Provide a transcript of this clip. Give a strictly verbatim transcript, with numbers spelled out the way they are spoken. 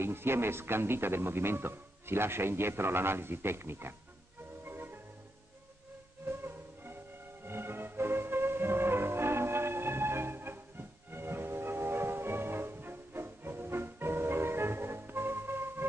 Insieme scandita del movimento si lascia indietro l'analisi tecnica.